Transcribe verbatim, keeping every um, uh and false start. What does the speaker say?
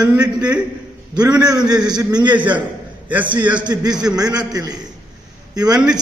అన్నింటినీ దుర్వినియోగం చేసేసి మింగేశారు SC, ST, BC, మైనార్టీలు ఇవన్నీ.